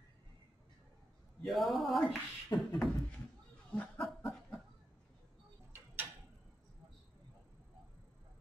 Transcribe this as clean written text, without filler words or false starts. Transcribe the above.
야, 씨.